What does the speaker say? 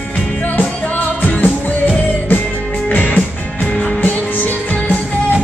Throw it all to it. I've been chiseling.